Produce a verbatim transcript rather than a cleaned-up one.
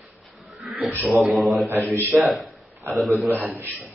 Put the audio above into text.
خب شما به عنوان پژوهشگر اول باید اون رو حلش کنید.